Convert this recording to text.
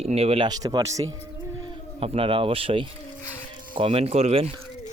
লেভেলে আসতে পারছি। আপনারা অবশ্যই কমেন্ট করবেন।